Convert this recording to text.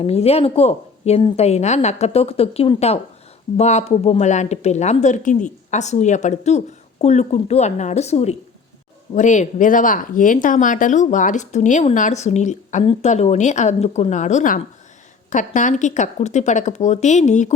మీదే అనుకో, ఎంతైనా నక్కతోకి తొక్కి ఉంటావు. బాపు బొమ్మలాంటి పెళ్ళాం దొరికింది అసూయ పడుతూ కుళ్ళుకుంటూ అన్నాడు సూరి. ఒరే వెధవా, ఏంటా మాటలు వారిస్తూనే ఉన్నాడు సునీల్. అంతలోనే అందుకున్నాడు రామ్. కట్నానికి కక్కుర్తి పడకపోతే నీకు.